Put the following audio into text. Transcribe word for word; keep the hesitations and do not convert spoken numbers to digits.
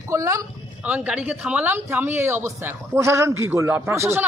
করলাম, আমার গাড়িকে থামালাম, থামিয়ে এই অবস্থা এখন। প্রশাসন কি করলো আপনার? প্রশাসন।